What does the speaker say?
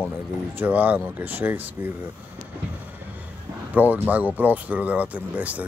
Dicevamo che Shakespeare, il mago Prospero della Tempesta.